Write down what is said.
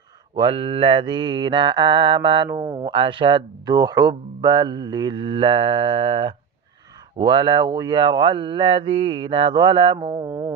ওয়াল্লাযীনা আমানু আশাদ্দু হুব্বাল লিল্লাহ ওয়ালাউ ইয়ারাল্লাযীনা যালামু।